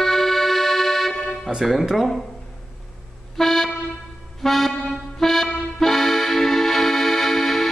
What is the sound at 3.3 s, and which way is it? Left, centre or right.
Music, centre.